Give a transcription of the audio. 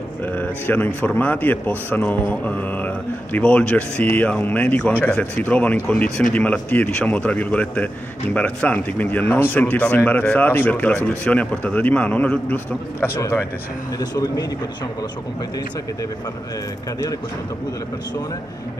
Siano informati e possano rivolgersi a un medico anche se si trovano in condizioni di malattie, diciamo tra virgolette, imbarazzanti, quindi a non sentirsi imbarazzati perché la soluzione è a portata di mano, no, giusto? Assolutamente sì. Ed è solo il medico, diciamo, con la sua competenza che deve far cadere questo tabù delle persone.